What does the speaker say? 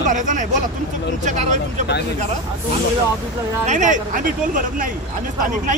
भरायचा नाही. बोला, तुमच्या कारवाई तुमच्या पद्धतीने करा. नाही नाही, आम्ही टोल भरत नाही, आम्ही स्थानिक नाही.